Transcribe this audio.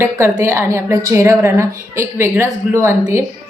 करते आणि आपल्या चेहऱ्यावर ना एक वेगळाच ग्लो आणते.